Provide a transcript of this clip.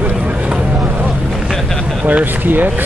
Polaris TX.